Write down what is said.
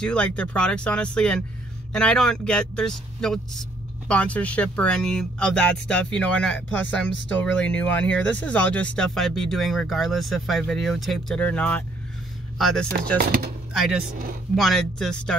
Do like their products, honestly, and I don't get, there's no sponsorship or any of that stuff, you know, and plus I'm still really new on here. This is all just stuff I'd be doing regardless if I videotaped it or not. This is just, I just wanted to start.